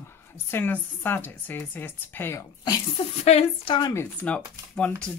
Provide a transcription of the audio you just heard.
As soon as I said it's easier to peel. It's the first time it's not wanted.